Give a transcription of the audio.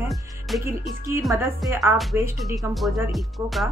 लेकिन इसकी मदद से आप वेस्ट डिकम्पोजर इफको का।